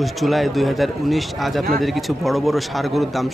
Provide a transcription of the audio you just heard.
জুলাই 2019। আজ আপনাদের কিছু বড় বড় ষাঁড় গরুর দাম।